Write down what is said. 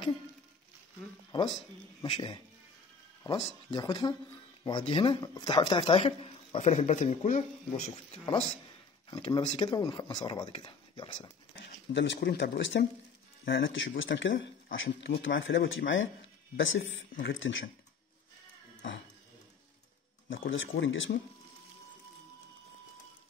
خلاص ماشي اهي. خلاص دي هاخدها وهدي هنا، افتح افتح افتح آخر، واقفلها في ال palatal mucosa جوه ال socket. خلاص هنكملها بس كده ونصورها بعد كده. يلا سلام. ده ال scoring بتاع ال ProStem، ننتش ال ProStem كده عشان تمط معايا ال flap وتيجي معايا passive من غير tension. اهو ده كل ده scoring اسمه.